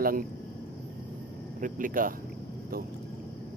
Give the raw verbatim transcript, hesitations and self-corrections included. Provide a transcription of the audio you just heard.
Lang replika ito.